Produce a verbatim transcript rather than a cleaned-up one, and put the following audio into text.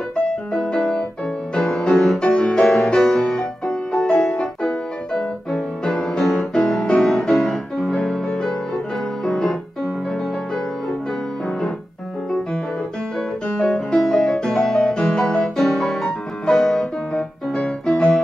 (no speech)